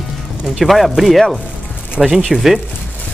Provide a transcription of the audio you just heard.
A gente vai abrir ela pra gente ver.